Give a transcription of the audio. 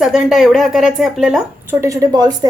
साधारणतः एवढ्या आकाराचे आपल्याला छोटे छोटे बॉल्स.